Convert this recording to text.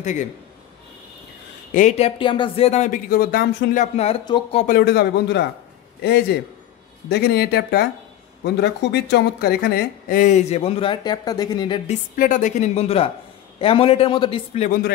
থেকে। এই ট্যাবটি আমরা যে দামে বিক্রি করবো, দাম শুনলে আপনার চোখ কপালে উঠে যাবে বন্ধুরা। এই যে দেখে নিন এই ট্যাবটা বন্ধুরা, খুবই চমৎকার। এখানে এই যে বন্ধুরা ট্যাবটা দেখে নিন, এটার ডিসপ্লেটা দেখে নিন বন্ধুরা, অ্যামোলেটের মতো ডিসপ্লে বন্ধুরা।